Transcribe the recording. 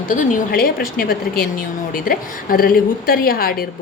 ನೀವು ಹಳೆಯ ಪ್ರಶ್ನೆ ಪತ್ರಿಕೆಯನ್ನು ನೀವು ನೋಡಿದರೆ ಅದರಲ್ಲಿ ಹುತ್ತರಿಯ ಹಾಡಿರ್ಬೋದು.